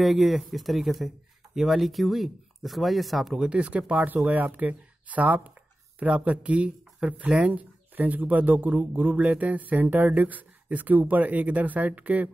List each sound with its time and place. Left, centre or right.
0.0 s speech: centre
3.3 s speech: right
7.5 s speech: right